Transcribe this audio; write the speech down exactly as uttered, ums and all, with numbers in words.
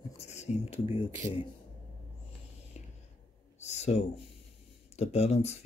It seemed to be okay. So the balance.